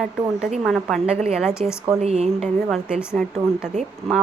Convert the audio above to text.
ఉంటుంది, మన పండగలు ఎలా చేసుకోవాలి ఏంటి అనేది వాళ్ళకి తెలిసినట్టు ఉంటుంది. మా.